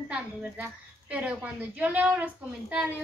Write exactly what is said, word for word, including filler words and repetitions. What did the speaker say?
¿Verdad? Pero cuando yo leo los comentarios,